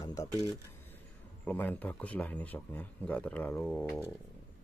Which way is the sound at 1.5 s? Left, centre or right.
Centre.